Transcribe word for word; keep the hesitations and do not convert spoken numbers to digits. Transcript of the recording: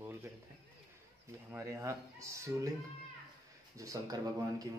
भूल गए थे। ये हमारे यहाँ शिवलिंग जो शंकर भगवान की।